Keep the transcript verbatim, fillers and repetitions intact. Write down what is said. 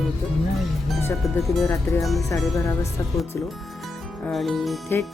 होतं. अशा पद्धतीने रात्री आम्ही साडेबारा वाजता पोहोचलो आणि थेट.